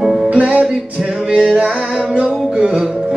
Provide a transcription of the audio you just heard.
Gladly tell me that I'm no good.